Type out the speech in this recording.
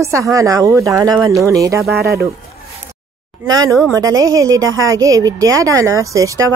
ಸಹ ನಾವು ದಾನವನ್ನು ನೀಡಬಾರದು. ನಾನು ಮೊದಲೇ ಹೇಳಿದ ಹಾಗೆ ವಿದ್ಯಾದಾನ ಶ್ರೇಷ್ಠ.